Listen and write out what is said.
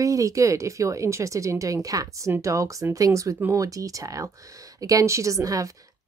Really good if you're interested in doing cats and dogs and things with more detail. Again, she doesn't have